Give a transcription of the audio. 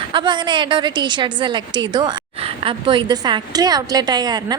അപ്പോൾ അങ്ങനെ ഏട്ടാ ഒരു T shirt select ചെയ്തു. അപ്പോൾ ഇത് ഫാക്ടറി ഔട്ട്ലെറ്റായ കാരണം.